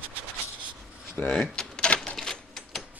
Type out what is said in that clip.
Stay.